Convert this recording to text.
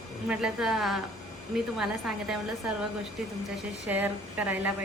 म्हटलं तर मी तुम्हाला सांगत आहे, म्हटलं सर्व गोष्टी तुमच्याशी शेअर करायला पाहिजे.